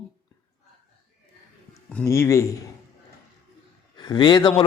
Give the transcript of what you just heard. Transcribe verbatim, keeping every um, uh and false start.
నీవే. వేదముల.